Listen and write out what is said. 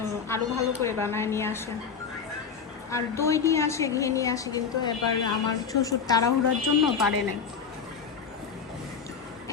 আরও ভালো করে বানায় নিয়ে আসে, আর দই নিয়ে আসে, ঘি নিয়ে আসে, কিন্তু এবার আমার শ্বশুর তাড়াহুড়ার জন্য পারে নাই।